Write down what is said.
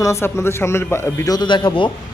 আছে আপনাদের সামনের ভিডিওতে দেখাবো।